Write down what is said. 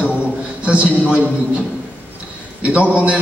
Ça, c'est une loi unique. Et donc, on est